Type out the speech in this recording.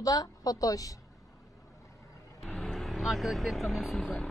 Bu da Fatoş. Arkadakileri tanıyorsunuz zaten.